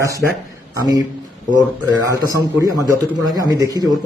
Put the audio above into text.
Back আমি ওর ultrasound করি, আমার যতটুকু লাগে আমি দেখি যে ওর।